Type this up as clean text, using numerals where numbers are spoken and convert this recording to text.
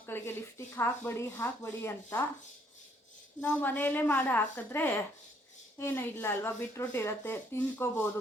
ಮಕ್ಕಳಿಗೆ ಲಿಪ್ಸ್ಟಿಕ್ ಹಾಕಬೇಡಿ ಹಾಕಬೇಡಿ ಅಂತ. ನಾವು ಮನೆಯಲ್ಲೇ ಮಾಡಿ ಹಾಕಿದ್ರೆ ಏನೂ ಇಲ್ಲ ಅಲ್ವಾ? ಬೀಟ್ರೂಟ್ ಇರುತ್ತೆ, ತಿನ್ಕೋಬೋದು.